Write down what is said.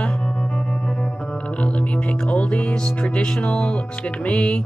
Let me pick oldies, traditional, looks good to me.